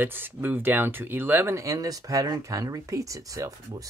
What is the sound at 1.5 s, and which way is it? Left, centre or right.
Speech, right.